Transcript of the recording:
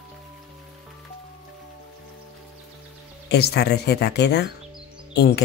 Esta receta queda increíble.